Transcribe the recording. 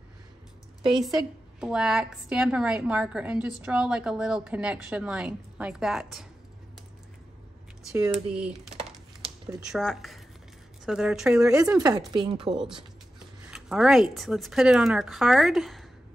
Basic black Stampin' Write marker and just draw like a little connection line like that to the truck so that our trailer is in fact being pulled. All right, let's put it on our card.